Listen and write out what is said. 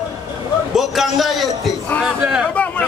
Bokanga ye te.